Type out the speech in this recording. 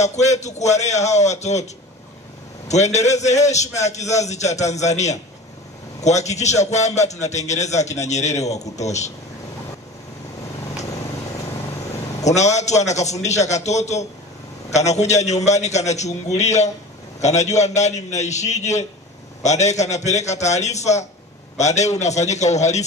Kwetu kuwalea hawa watoto, tuendeleze heshima ya kizazi cha Tanzania, kuhakikisha kwamba tunatengeneza akina Nyerere wa kutosha. Kuna watu anakafundisha katoto, kanakuja nyumbani, kanachungulia, kanajua ndani mnaishije, baadaye kanapeleka taarifa, baadaye unafanyika uhalifu.